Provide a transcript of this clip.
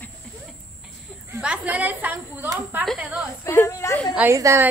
Va a ser el zancudón parte 2. Pero mira, ahí están.